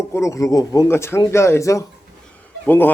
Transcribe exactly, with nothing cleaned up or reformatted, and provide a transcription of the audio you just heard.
꼬로 그러고 뭔가 창자에서 뭔가.